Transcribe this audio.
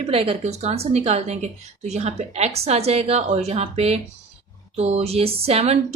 Multiply करके उसका answer निकाल देंगे। तो यहाँ पे x आ जाएगा और यहाँ पे तो ये 7।